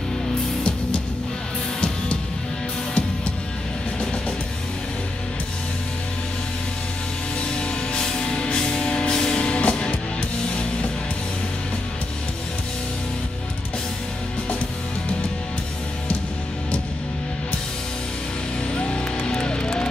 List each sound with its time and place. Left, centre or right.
7.3 s music: left
18.7 s music: centre